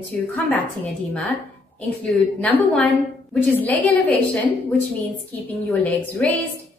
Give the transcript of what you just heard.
To combating edema include number one, which is leg elevation, which means keeping your legs raised.